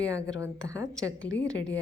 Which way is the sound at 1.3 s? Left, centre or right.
Left.